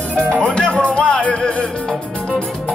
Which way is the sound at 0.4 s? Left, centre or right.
Centre.